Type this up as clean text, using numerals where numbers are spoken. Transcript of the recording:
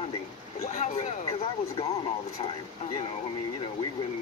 How so? Because I was gone all the time. You know, I mean, you know, we've been.